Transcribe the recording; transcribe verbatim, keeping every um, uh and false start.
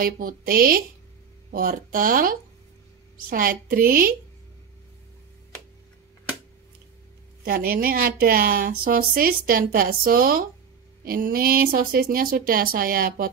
Putih, wortel, seledri, dan ini ada sosis dan bakso. Ini sosisnya sudah saya potong.